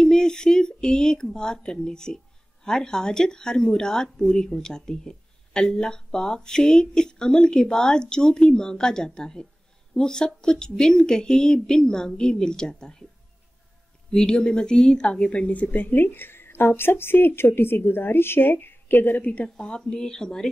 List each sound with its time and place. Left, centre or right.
0.0 s a sound: centre
2.6 s speech: centre
14.1 s speech: centre